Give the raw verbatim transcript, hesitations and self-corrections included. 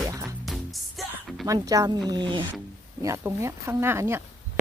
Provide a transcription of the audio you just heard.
อะค่ะ มันจะมี เนี่ยตรงเนี้ยข้างหน้าเนี่ย